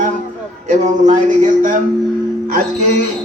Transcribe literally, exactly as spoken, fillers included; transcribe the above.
এবং লাইনে খেলতাম। আজকে।